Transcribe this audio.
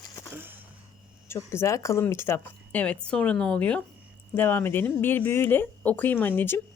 Çok güzel kalın bir kitap. Evet, sonra ne oluyor? Devam edelim. Bir büyüyle okuyayım anneciğim.